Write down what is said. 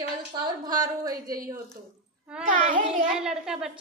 और भारू होइ जइहो तू। हाँ, काहे रे? लड़का बच्चा।